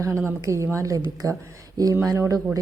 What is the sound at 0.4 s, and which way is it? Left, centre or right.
Speech, right.